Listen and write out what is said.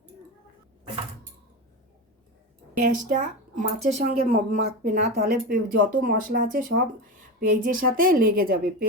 পেঁয়াজটা মাছের সঙ্গে মাখবে না, তাহলে যত মশলা আছে সব পেঁয়াজের সাথে লেগে যাবে।